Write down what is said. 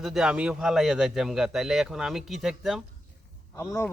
যদি আমিও ফালাইয়া যাইতাম গা, তাইলে এখন আমি কি থাকতাম? আমরা।